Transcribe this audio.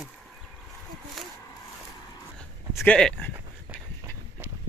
Let's get it.